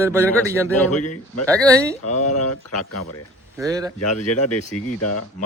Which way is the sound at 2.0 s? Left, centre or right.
Left.